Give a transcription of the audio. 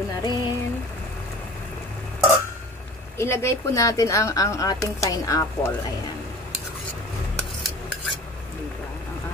Na rin. Ilagay po natin ang ating pineapple. Ayan. Diba? Ang